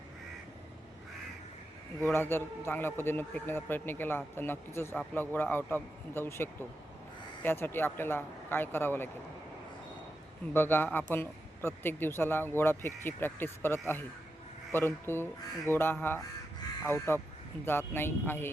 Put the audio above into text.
गोळा जर चांगल्या पद्धतीनं फेकण्याचा प्रयत्न केला तर नक्कीच आपला गोळा आउट ऑफ जाऊ शकतो. त्यासाठी आपल्याला काय करावं लागेल? बघा, आपण प्रत्येक दिवसाला गोळा फेकची प्रॅक्टिस करत आहे, परंतु गोळा हा आउट ऑफ जात नाही आहे.